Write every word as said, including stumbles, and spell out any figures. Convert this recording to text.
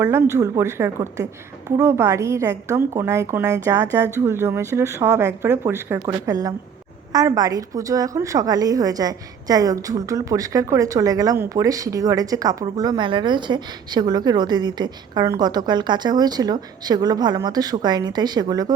করলাম ঝুল পরিষ্কার করতে। পুরো বাড়ির একদম কোনায় কোনায় যা যা ঝুল জমেছিল সব একবারে পরিষ্কার করে ফেললাম। আর বাড়ির পুজো এখন সকালেই হয়ে যায়। যাই হোক, ঝুলটুল পরিষ্কার করে চলে গেলাম উপরে সিঁড়ি ঘরে যে কাপড়গুলো মেলা রয়েছে সেগুলোকে রোদে দিতে, কারণ গতকাল কাচা হয়েছিল সেগুলো ভালো মতো শুকায়নি, তাই সেগুলোকে।